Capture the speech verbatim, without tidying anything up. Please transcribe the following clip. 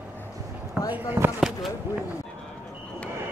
Ahí está cambia mucho, ¿eh?